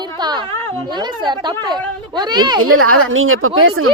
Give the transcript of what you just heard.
இருக்கா? இல்ல சார், தப்பு. ஒரு இல்ல, அதான் நீங்க இப்ப பேசுங்க.